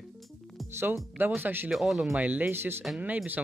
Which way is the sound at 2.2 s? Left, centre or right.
Right.